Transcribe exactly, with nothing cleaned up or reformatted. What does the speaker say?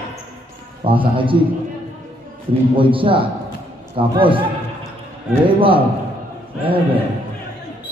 Pasa kay Chick. Three-point shot. Kapos. Rebound. Seven.